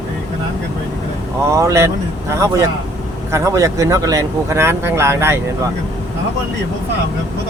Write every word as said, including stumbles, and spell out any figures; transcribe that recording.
ไอ้ขนานกันไปนี่ก็ได้ อ๋อแล่นถ้าเฮาบ่อยากคันเฮาบ่อยากขึ้นเฮาก็แล่นคู่ขนานทางล่างได้แม่นบ่ ถ้าเขาบ่รีบบ่ฟ้าวครับบ่